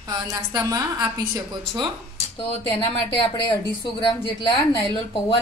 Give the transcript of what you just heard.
નાસ્તામાં આપી શકો છો. તો તેના માટે આપણે 250 ગ્રામ જેટલા નાયલોન પૌવા.